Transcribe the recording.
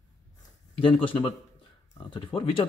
Then question number 34, which of